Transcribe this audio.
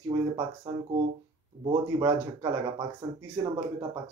की वजह से पाकिस्तान को बहुत ही बड़ा झटका लगा। पाकिस्तान तीसरे नंबर पे था।